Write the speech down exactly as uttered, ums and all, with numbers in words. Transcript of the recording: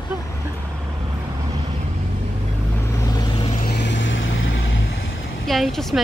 Yeah, you just